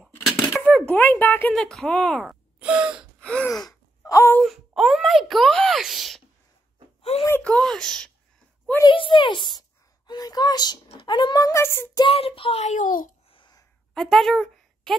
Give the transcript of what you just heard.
Never going back in the car. Oh my gosh! Oh my gosh! What is this? Oh my gosh! An Among Us dead pile! I better get